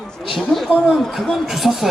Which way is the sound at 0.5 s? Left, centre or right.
Centre.